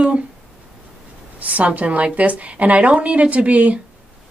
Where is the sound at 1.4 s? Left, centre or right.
Right.